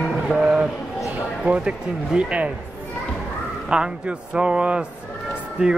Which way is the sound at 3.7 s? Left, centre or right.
Centre.